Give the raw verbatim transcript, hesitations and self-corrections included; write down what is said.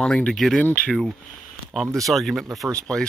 Wanting to get into um, this argument in the first place.